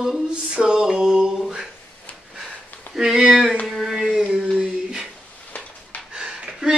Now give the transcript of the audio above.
So really, really.